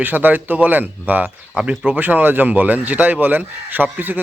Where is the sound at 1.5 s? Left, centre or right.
Right.